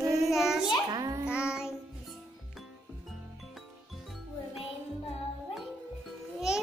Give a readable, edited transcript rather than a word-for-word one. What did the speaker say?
Sky. Rainbow, rainbow.